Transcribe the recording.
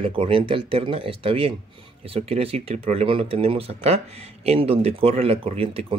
La corriente alterna está bien. Eso quiere decir que el problema lo tenemos acá en donde corre la corriente.